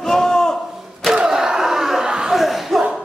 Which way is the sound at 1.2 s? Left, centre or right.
Centre.